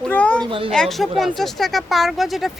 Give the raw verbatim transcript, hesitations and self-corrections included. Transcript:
একশো পঞ্চাশ টাকা পার গজ। এটা।